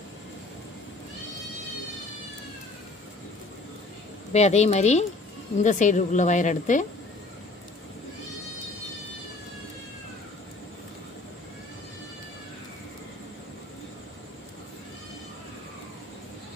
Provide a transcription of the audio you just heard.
இப்போ அதே மாதிரி இந்த சைடு உள்ள வயர் எடுத்து.